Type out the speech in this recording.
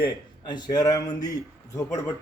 आणि शहरामध्ये झोपडपट्टी.